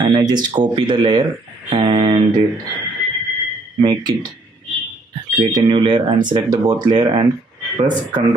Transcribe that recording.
And I just copy the layer and make it, create a new layer and select the both layer and press Ctrl.